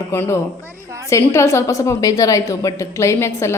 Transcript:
ಮಾಡಿಕೊಂಡು ಸೆಂಟ್ರಲ್ ಸ್ವಲ್ಪ ಸ್ವಲ್ಪ ಬೇಜಾರಾಯಿತು, ಬಟ್ ಕ್ಲೈಮ್ಯಾಕ್ಸ್ ಎಲ್ಲ.